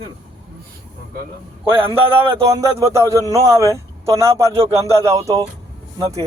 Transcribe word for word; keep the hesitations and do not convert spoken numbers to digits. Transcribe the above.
કોઈ અંદાજ આવે તો અંદાજ બતાવજો, ન આવે તો ના પાડજો કે અંદાજ આવતો નથી.